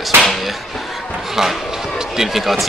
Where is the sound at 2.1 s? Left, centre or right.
Centre.